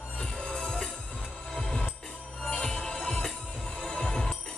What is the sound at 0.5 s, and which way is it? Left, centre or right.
Music, centre.